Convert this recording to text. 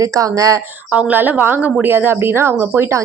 இருக்காங்க, அவங்களால வாங்க முடியாது அப்படின்னா அவங்க போயிட்டு.